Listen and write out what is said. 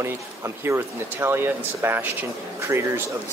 I'm here with Natalia and Sebastian, creators of the